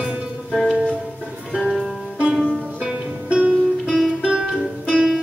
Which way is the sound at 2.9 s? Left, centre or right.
Right.